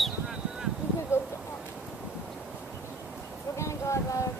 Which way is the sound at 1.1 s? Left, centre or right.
Left.